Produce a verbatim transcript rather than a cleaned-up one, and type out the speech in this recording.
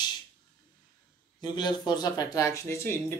Nuclear force of attraction is independent.